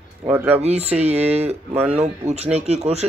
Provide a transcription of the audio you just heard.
और रवि से ये मानो पूछने की कोशिश।